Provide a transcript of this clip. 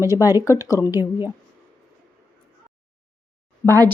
म्हणजे बारीक कट करून घेऊया. भाजी.